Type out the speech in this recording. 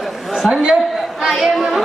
ಸಂಗೆ. ಹಾ, ಏನು?